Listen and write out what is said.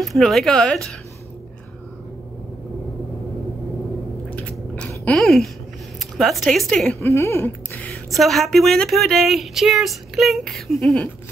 Really good. That's tasty. So happy Winnie the Pooh Day. Cheers. Clink.